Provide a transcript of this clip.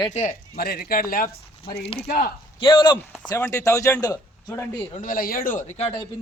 రేటే. మరి record labs. మరి ఇండికా కేవలం 70,000. చూడండి, 2007 రికార్డ్ అయిపోయింది.